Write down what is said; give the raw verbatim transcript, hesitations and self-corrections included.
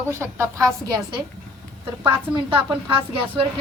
बघू शकता, fast gas आहे. तर पाच मिनटं आपण फास्ट गॅसवर.